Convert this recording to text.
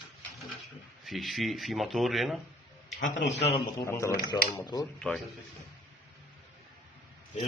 في موتور هنا. حتى لو اشتغل موتور برضه. حتى لو اشتغل موتور. طيب. هي.